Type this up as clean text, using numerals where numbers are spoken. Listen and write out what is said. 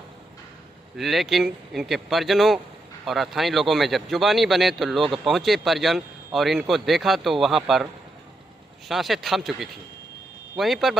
लेकिन इनके परिजनों और स्थानीय लोगों में जब जुबानी बने तो लोग पहुंचे परिजन और इनको देखा तो वहां पर सांसें थम चुकी थी। वहीं पर।